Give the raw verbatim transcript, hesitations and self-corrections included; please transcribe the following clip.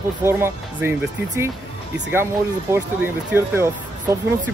Платформа за инвестиции и сега може да започнете да инвестирате в собственото си.